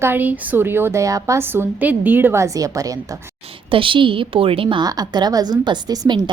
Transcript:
सकाळी सूर्योदयापासून ते 1:30 वाजेपर्यंत. तशी पौर्णिमा 11 वाजून 35 मिनिटांनी.